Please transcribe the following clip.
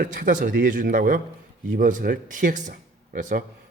찾아서 어디에 해준다고요? 2번 선을 TX. 그래서.